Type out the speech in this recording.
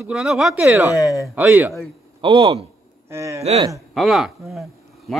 Segurando é o vaqueiro, ó. É. Aí, ó. Ó o homem. É. Né? Vamos lá. É.